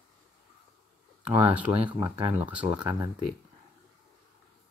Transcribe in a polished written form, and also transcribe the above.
Wah, tulangnya kemakan loh, keselekan nanti.